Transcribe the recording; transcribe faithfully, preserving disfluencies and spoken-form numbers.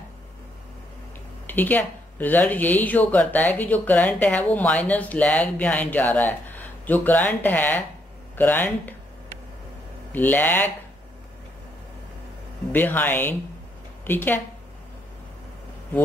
ठीक है, रिजल्ट यही शो करता है कि जो करंट है वो minus lag behind जा रहा है। जो करंट है, current lag behind, ठीक है।